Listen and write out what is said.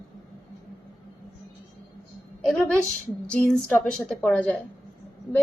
এগুলো বেশ জিন্স টপের সাথে পরা যায়।